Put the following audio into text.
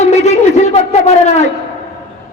Meeting মিছিল করতে পারে নাই।